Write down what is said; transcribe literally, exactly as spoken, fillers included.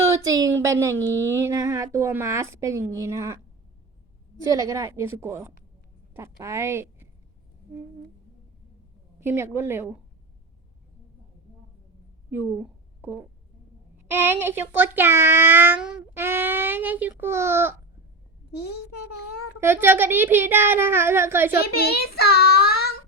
อจริงเป็นอย่างนี้นะคะ ตัวมาสเป็นอย่างนี้นะฮะ ชื่ออะไรก็ได้เดซุโกะ จัดไป พิมพ์อยากรวดเร็ว ยูโกะ แอนเนซุโกะจังแอนเนซุโกะ นี่ได้แล้ว เราเจอกัน อี พี ได้นะคะถ้าเคยชอบ อี พี สอง